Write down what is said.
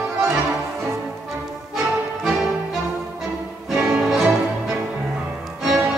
(no speech)